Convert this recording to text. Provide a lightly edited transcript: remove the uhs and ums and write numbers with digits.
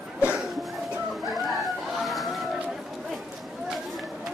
(no speech)